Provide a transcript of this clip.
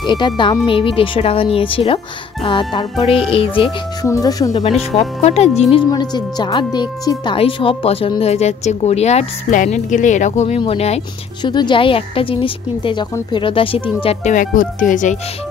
এটার দাম মেবি 150 টাকা নিয়েছিল। তারপরে এই যে সুন্দর সুন্দর, মানে সব কটা জিনিস মনে হচ্ছে যা দেখছি তাই সব পছন্দ হয়ে যাচ্ছে। গড়িয়াহাট এসপ্ল্যানেড গেলে এরকমই মনে হয়, শুধু যাই একটা জিনিস কিনতে, যখন ফেরত আসি 3-4টে ব্যাগ ভর্তি হয়ে যায়।